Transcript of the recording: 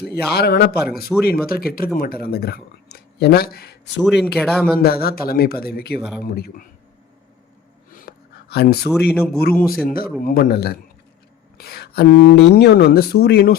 யாரை வேணால் பாருங்கள், சூரியன் மாத்திரம் கெட்டிருக்க மாட்டார் அந்த கிரகம். ஏன்னா சூரியன் கெடாமல் இருந்தால் தான் தலைமை பதவிக்கு வர முடியும். அண்ட் சூரியனும் குருவும் சேர்ந்தால் ரொம்ப நல்லது. அண்ட் இன்னொன்று வந்து சூரியனும்